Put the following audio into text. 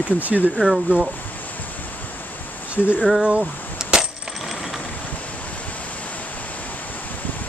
You can see the arrow go. See the arrow?